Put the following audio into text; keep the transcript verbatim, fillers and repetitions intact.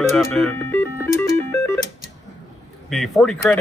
That been? Be forty credits.